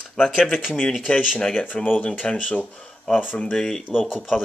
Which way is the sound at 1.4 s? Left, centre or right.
Centre.